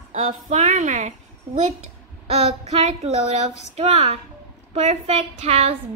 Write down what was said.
A farmer with a cartload of straw. Perfect house.